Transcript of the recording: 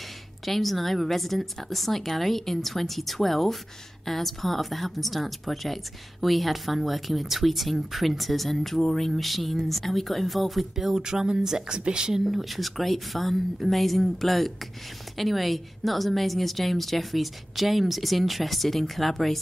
James and I were residents at the Site Gallery in 2012 as part of the Happenstance project. We had fun working with tweeting printers and drawing machines, and we got involved with Bill Drummond's exhibition, which was great fun. Amazing bloke. Anyway, not as amazing as James Jeffries. James is interested in collaborating